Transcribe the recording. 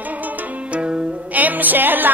Em sẽ là.